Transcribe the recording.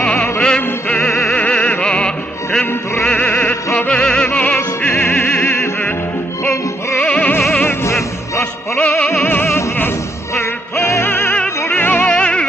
Entera que entre cadenas gime, comprenden las palabras del que murió en